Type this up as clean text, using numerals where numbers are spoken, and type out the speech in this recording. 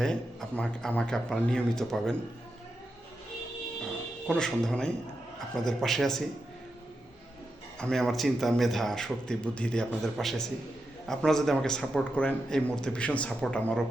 আমাকে আপনারা নিয়মিত পাবেন, কোনো সন্দেহ নাই। আপনাদের পাশে আছি আমি, আমার চিন্তা, মেধা, শক্তি, বুদ্ধি দিয়ে আপনাদের পাশে আছি। আপনারা যদি আমাকে সাপোর্ট করেন, এই মুহূর্তে ভীষণ সাপোর্ট আমারও।